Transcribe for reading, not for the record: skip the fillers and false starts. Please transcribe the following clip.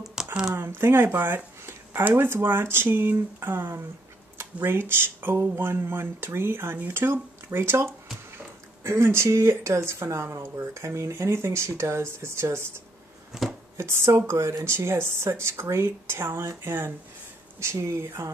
Thing I bought, I was watching Rach 0113 on YouTube, Rachel, and she does phenomenal work. I mean, anything she does is just, it's so good, and she has such great talent, and she